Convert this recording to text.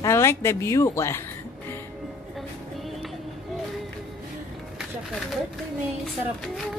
I like the view. Siya ka birthday, may sarap.